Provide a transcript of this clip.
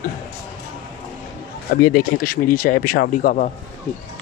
अब ये देखें कश्मीरी चाय, पेशावरी कहवा।